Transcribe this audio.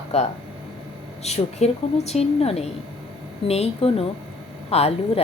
ফাঁকা, সুখের কোনো চিহ্ন নেই, নেই কোনো আলোর।